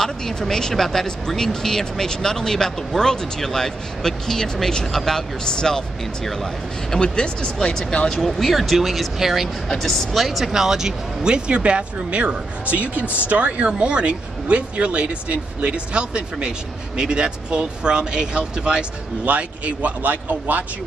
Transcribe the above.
Of the information about that is bringing key information not only about the world into your life, but key information about yourself into your life. And with this display technology, what we are doing is pairing a display technology with your bathroom mirror. So you can start your morning with your latest health information. Maybe that's pulled from a health device like a watch you